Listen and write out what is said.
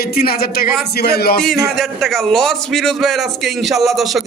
3000 টাকা দিছি ভাই, লস। 3000 টাকা লস ফিরোজ ভাইয়ের আজকে ইনশাল্লাহ দর্শক।